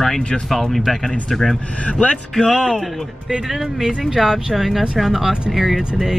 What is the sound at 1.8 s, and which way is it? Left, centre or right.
Speech, left.